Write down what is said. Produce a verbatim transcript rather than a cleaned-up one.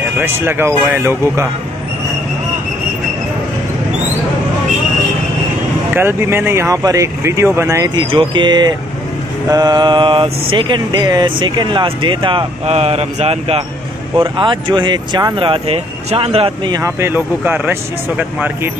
Rush लगा हुआ है लोगों का। कल भी मैंने यहाँ पर एक वीडियो बनाई थी जो कि second day second last day था रमज़ान का, और आज जो है चांद रात है। चांद रात में यहाँ पे लोगों का रश इस वक्त मार्केट।